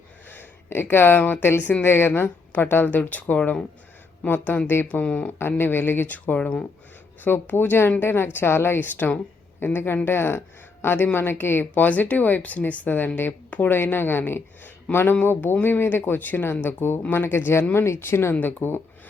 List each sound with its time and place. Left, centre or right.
0.3 s speech: left
4.9 s speech: left
5.4 s speech: left
6.2 s speech: left
7.3 s speech: left